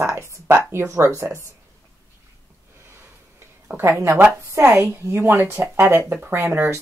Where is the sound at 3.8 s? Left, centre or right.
Right.